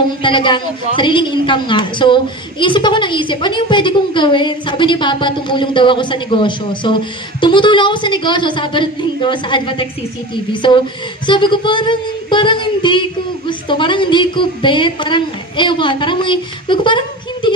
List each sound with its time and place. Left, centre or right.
0.2 s a woman's voice: centre